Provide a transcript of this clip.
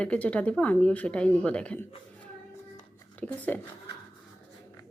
যেটা দিব আমিও সেটাই নিব, দেখেন, ঠিক আছে।